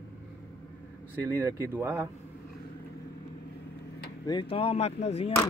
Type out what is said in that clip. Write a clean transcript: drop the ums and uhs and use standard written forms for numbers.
Cilindro aqui do ar. Então é uma maquinazinha.